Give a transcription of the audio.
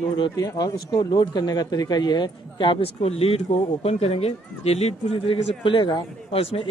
Load होती है। और उसको लोड करने का तरीका ये है कि आप इसको लीड को ओपन करेंगे, ये लीड पूरी तरीके से खुलेगा और इसमें।